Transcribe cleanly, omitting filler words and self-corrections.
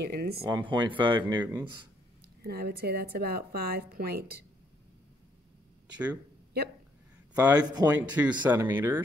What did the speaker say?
Newtons. 1.5 newtons. And I would say that's about 5.2. Yep. 5.2 centimeters.